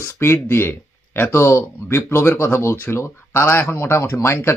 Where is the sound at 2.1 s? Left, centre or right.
Left.